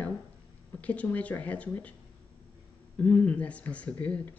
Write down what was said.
A kitchen witch or a hedge witch. That smells so good.